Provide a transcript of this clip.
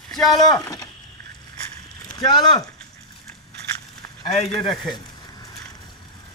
চলো চলো, এই যে দেখেন।